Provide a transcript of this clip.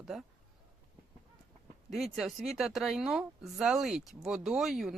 Да? Дивіться, ось Віта Трайно залить водою.